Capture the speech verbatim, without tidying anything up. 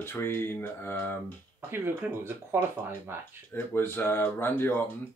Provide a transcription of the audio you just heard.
Between um, I'll give you a clue. It was a qualifying match. It was uh, Randy Orton.